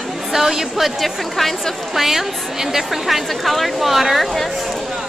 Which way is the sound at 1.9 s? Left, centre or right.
Centre.